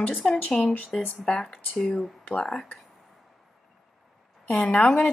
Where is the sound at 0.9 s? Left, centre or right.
Centre.